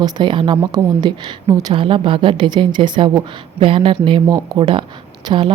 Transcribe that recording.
వస్తాయి ఆ నమ్మకం ఉంది. నువ్వు చాలా బాగా డిజైన్ చేశావు. బ్యానర్ నేమో కూడా చాలా.